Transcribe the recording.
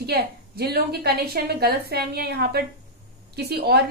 ठीक है, जिन लोगों के कनेक्शन में गलतफहमियां यहाँ पर किसी और